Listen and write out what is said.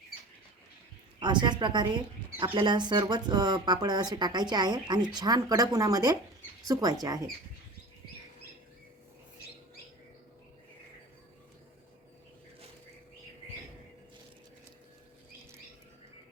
अशाच प्रकारे आपल्याला सर्वच पापड असे टाकायचे आहे आणि छान कडक उन्हामध्ये सुकवायचे आहे.